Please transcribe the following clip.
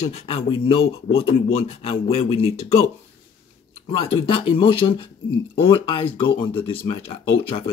And we know what we want and where we need to go. Right, with that emotion, all eyes go onto this match at Old Trafford.